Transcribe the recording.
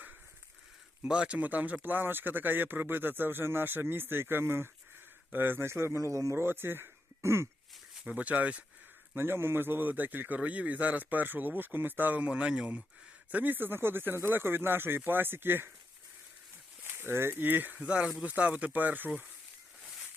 Бачимо, там вже планочка така є прибита, це вже наше місце, яке ми знайшли в минулому році. Вибачаюсь, на ньому ми зловили декілька роїв, і зараз першу ловушку ми ставимо на ньому. Це місце знаходиться недалеко від нашої пасіки. І зараз буду ставити першу.